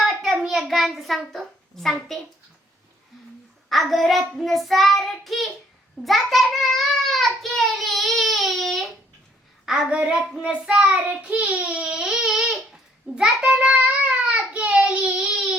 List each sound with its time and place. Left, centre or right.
0.0 s a sound: centre
3.7 s child singing: centre
9.6 s child singing: centre
10.0 s a child's voice: centre